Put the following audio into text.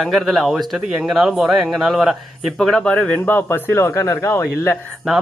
தங்கறதில்ல. அவ இஷ்டத்துக்கு எங்கனாலும் போறா, எங்கனாலும் வரா. இப்ப கூட பாரு, வெண்பா பசியில உக்காந்து இருக்கா, அவ இல்ல. நான்.